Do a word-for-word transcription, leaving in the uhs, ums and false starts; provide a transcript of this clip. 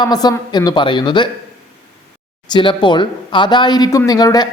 താമസം എന്ന് പറയുന്നത്. ചിലപ്പോൾ അതായിരിക്കും നിങ്ങളുടെ.